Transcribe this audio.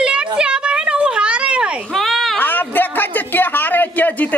Late से आवे है ना वो हारे है। हां आप देखै छै के हारे के जीते।